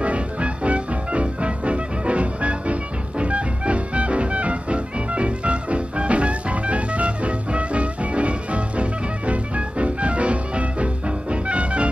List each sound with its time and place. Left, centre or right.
0.0 s music: right